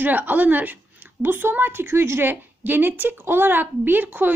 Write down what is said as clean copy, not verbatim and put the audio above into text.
Alınır. Bu somatik hücre genetik olarak bir koyun.